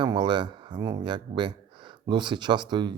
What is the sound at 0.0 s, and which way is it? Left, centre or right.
Speech, centre.